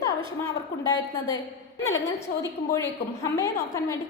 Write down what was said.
ആവശ്യമാണ് അവർക്കുണ്ടായിരുന്നത് എന്നെല്ലാം ചോദിക്കുമ്പോഴേക്കും അമ്മയെ നോക്കാൻ വേണ്ടി.